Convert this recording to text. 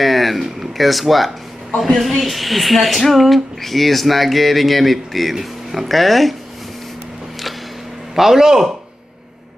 And guess what? Obviously, it's not true. He's not getting anything. Okay? Pablo!